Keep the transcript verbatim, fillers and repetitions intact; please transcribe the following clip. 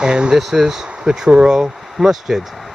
And this is the Truro Masjid.